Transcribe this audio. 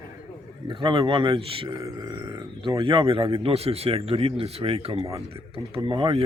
Михайло Іванович до Явора відносився як до рідної своєї команди. Допомагав.